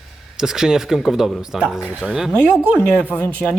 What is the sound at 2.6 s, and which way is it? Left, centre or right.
Speech, right.